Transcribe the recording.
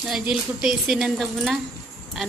ᱱᱚᱜᱼᱚᱭ ᱡᱤᱞ ᱠᱩᱴᱤ ᱤᱥᱤᱱᱮᱱ ᱛᱟᱵᱚᱱᱟ᱾ ᱟᱨ